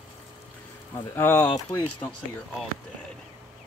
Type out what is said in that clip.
Oh, please don't say you're all dead.